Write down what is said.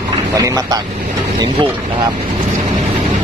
วันนี้มาตักหินผุนะครับ